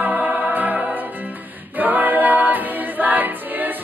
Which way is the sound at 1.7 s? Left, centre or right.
Right.